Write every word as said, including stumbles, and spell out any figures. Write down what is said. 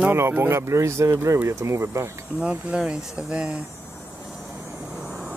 No, no, ponga blurry, se ve blurry, but you have to move it back. No blurry, se ve.